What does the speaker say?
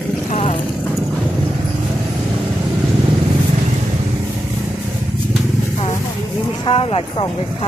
ข้าว ค่ะนี่มีข้าวหลายกล่องเลยค่ะ